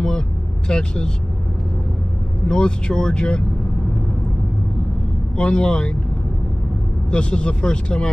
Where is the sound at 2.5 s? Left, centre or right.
Centre.